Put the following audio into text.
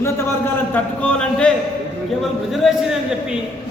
ఉన్నత వర్గాలను తట్టుకోవాలంటే కేవలం రిజర్వేషన్ అని చెప్పి.